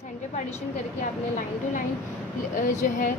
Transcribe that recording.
Centre partition करके आपने line to line जो है।